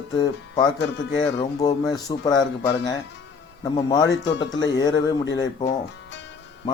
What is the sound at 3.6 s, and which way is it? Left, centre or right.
Speech, centre.